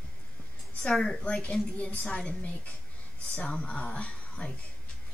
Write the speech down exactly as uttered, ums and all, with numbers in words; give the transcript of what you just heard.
Start like in the inside and make some uh like.